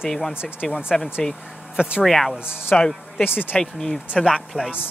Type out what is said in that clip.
160, 170 for 3 hours. So this is taking you to that place.